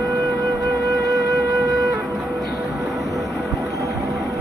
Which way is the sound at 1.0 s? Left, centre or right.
Right.